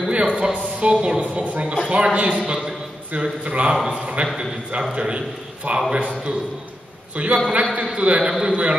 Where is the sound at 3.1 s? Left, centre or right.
Right.